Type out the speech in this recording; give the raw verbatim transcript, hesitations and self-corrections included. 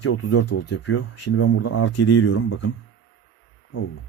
otuz dört volt yapıyor. Şimdi ben buradan artı yediye giriyorum. Bakın. Oo.